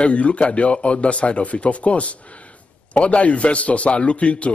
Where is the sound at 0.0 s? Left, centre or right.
Left.